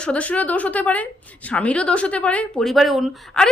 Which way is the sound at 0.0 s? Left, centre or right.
Centre.